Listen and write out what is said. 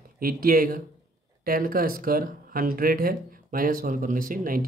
80 आएगा। 10 का स्क्वायर 100 है, -1 करने से 90।